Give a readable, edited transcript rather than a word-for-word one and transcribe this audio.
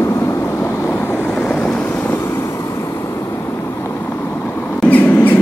(no speech)